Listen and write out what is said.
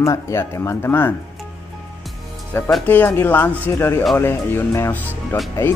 Ya teman-teman. Seperti yang dilansir dari oleh unews.id.